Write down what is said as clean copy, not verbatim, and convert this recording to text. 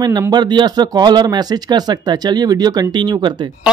में नंबर दिया, उस पर कॉल और मैसेज कर सकता है। चलिए वीडियो कंटिन्यू करते।